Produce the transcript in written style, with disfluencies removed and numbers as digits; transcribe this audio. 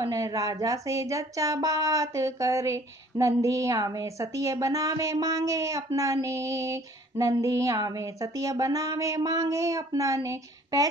राजा से जच्चा बात करे। नंदी आवे सतिय बनावे मांगे अपना ने, नंदी आवे सतिय बनावे मांगे अपना ने।